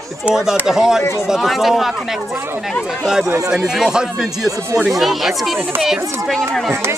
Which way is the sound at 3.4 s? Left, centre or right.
Centre.